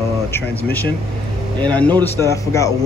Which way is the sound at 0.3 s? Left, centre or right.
Centre.